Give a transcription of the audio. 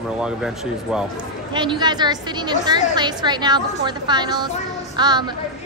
Along eventually as well. And you guys are sitting in third place right now before the finals.